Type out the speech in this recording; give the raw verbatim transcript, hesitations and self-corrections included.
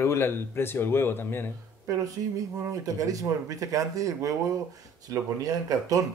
Regula el precio del huevo también, ¿eh? Pero sí mismo, ¿no? Está carísimo. Viste que antes el huevo se lo ponía en cartón.